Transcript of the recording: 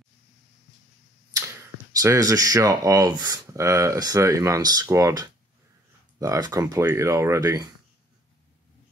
So here's a shot of a 30-man squad that I've completed already.